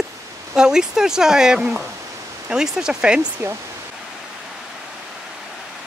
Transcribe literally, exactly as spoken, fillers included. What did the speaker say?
Well, at least there's a, um, at least there's a fence here.